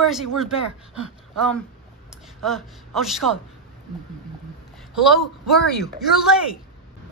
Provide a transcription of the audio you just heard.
Where is he? Where's Bear? I'll just call him. Hello? Where are you? You're late!